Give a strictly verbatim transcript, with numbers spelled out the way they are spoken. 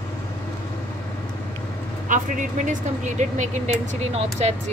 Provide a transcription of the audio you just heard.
After treatment is completed, make intensity knobs at zero.